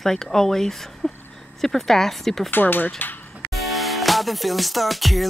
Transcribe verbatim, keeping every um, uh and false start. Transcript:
Like always. Super fast, super forward. I've been feeling stuck here.